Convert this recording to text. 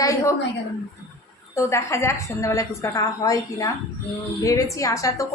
যাই হোক, তো দেখা যাক সন্ধ্যাবেলায় ফুচকা খাওয়া হয় কি না। ভেবেছি, আশা তো।